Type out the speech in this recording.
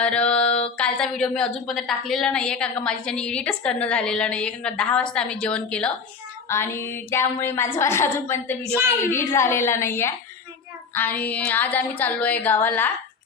तर कालचा व्हिडिओ मी अजूनपर्यंत टाकलेला नाही आहे, कारण का माझ्याच्याने एडिटच करणं झालेलं नाही आहे, कारण का 10 वाजता आम्ही जेवण केलं आणि त्यामुळे माझा अजूनपर्यंत व्हिडिओ काही एडिट झालेला नाही आहे. आणि आज आम्ही चाललो आहे गावाला.